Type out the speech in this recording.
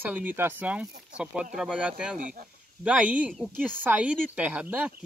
Limitação só pode trabalhar até ali. Daí, o que sair de terra daqui.